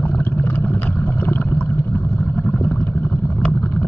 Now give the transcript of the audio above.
(no speech)